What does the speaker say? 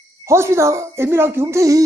Hospital admit a ki um thei hi.